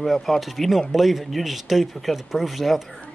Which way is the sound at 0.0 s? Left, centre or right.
Centre.